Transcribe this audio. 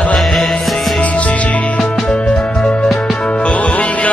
Desistir. Vou ficar.